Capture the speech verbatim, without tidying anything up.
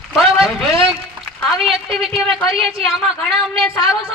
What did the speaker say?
બરોબર? આવી એક્ટિવિટી અમે કરીએ છીએ. આમાં ઘણા અમને સારો.